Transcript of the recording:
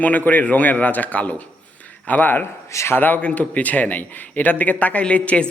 মনে করি রঙের রাজা কালো, আবার সাদাও কিন্তু পিছায় নাই। এটার দিকে তাকাইলে চেস।